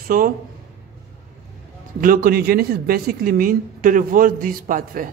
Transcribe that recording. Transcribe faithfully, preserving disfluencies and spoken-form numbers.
So gluconeogenesis basically mean to reverse this pathway.